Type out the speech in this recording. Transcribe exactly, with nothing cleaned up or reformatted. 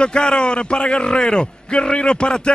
Tocaron para Guerrero, Guerrero para.